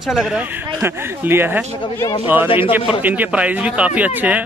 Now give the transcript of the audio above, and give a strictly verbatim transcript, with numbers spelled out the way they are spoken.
अच्छा लग रहा है। लिया है। और इनके इनके प्राइस भी काफ़ी अच्छे हैं।